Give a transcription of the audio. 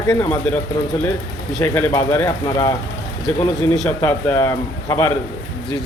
থাকেন আমাদের অত্র অঞ্চলের বিষয়খালী বাজারে আপনারা যে কোনো জিনিস অর্থাৎ খাবার যে।